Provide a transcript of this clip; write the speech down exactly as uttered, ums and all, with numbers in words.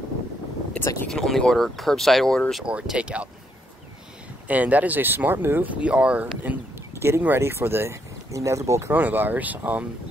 It's like you can only order curbside orders or takeout. And that is a smart move. We are in getting ready for the inevitable coronavirus. Um,